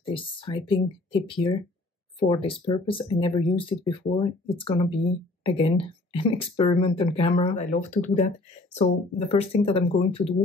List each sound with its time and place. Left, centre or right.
0.0 s speech: left
9.3 s speech: left